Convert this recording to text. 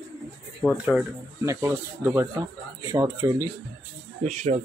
Four thread necklace dupatta, short choli, shrug.